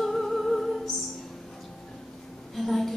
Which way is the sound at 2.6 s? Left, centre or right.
Centre.